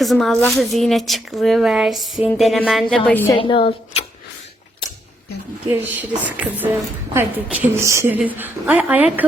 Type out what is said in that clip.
Kızım, Allah zihin açıklığı versin. Denemende başarılı ol. Görüşürüz kızım. Hadi görüşürüz. Ay, ayakkabı.